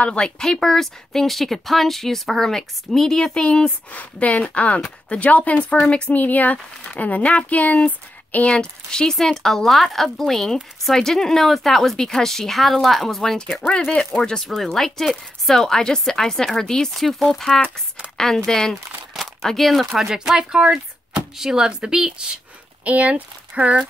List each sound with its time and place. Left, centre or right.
0.0 s speech: centre
3.9 s speech: left
6.1 s speech: left; by 13.4 s centre
13.7 s speech: centre
14.3 s speech: centre
22.8 s speech: right